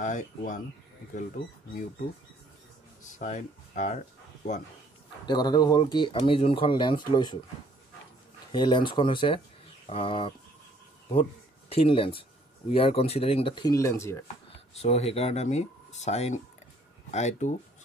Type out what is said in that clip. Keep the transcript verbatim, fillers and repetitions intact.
I one equal to mu two sine R one. এতিয়া কথাটো হ'ল কি, আমি যোনখন লেন্স লৈছোঁ, সেই লেন্সখন হৈছে বহুত thin lens. We are considering the thin lens here, so সেইকাৰণে আমি চাইন I two.